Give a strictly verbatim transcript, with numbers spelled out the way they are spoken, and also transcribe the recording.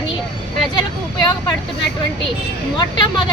ప్రజలకు ఉపయోగపడుతున్నటువంటి మొట్టమొదటి.